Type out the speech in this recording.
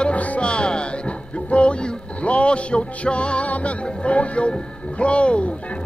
Of sight, before you lost your charm and before your clothes.